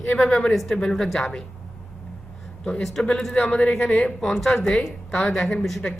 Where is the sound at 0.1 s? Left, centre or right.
Left.